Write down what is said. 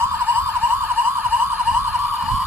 (no speech)